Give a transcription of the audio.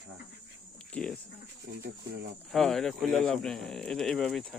কি আছে? এটা খুলে লাভ। হ্যাঁ, এটা খুলে লাভ নেই, এটা এইভাবেই থাক।